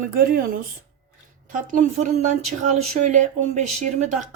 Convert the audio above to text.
Görüyorsunuz. Tatlım fırından çıkalı şöyle 15-20 dakika.